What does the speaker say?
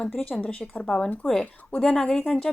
मंत्री चंद्रशेखर बावनकुळे उद्या नागरिकांच्या.